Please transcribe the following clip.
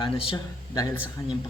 Na siya dahil sa kanyang.